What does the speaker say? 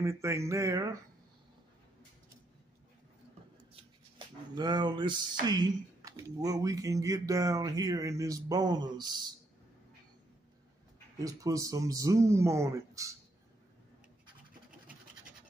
Anything there. Now let's see what we can get down here in this bonus. Let's put some zoom on it.